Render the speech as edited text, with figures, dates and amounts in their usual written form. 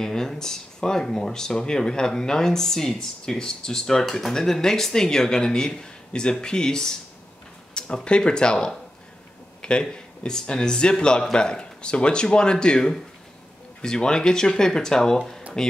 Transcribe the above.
And 5 more. So here we have 9 seeds to start with. And then the next thing you're going to need is a piece of paper towel. Okay, it's in a Ziploc bag. So what you want to do is you want to get your paper towel and you